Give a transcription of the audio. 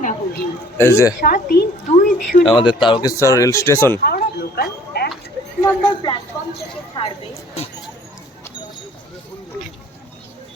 এই যে আমাদের তারকেশ্বর rail station. Local 1 নম্বর প্ল্যাটফর্ম থেকে ছাড়বে।